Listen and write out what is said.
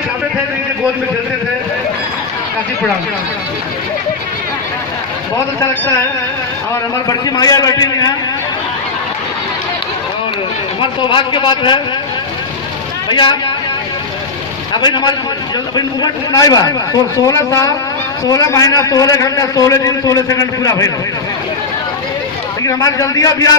छोटे थे, इनके गोद में खेलते थे। काफी प्रणाम, बहुत अच्छा लगता है। और हमारी बड़की माया बैठी हुई है और हमारे सौभाग्य की बात है भैया। अब हमारी उम्र नहीं बा, 16 साल 16 महीना 16 घंटा 16 दिन 16 सेकंड पूरा भइल, लेकिन हमारे जल्दी बियाह।